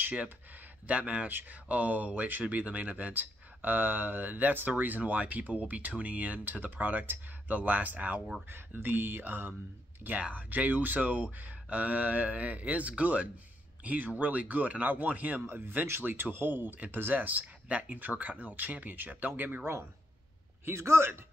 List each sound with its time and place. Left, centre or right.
0.8 s speech: right
8.5 s speech: right
10.3 s speech: right
20.6 s a man's voice: right